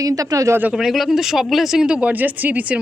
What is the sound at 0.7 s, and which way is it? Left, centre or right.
Speech, centre.